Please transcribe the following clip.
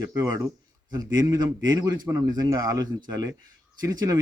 చెప్పేవాడు. అసలు దేని గురించి మనం నిజంగా ఆలోచించాలి. చిన్న చిన్న.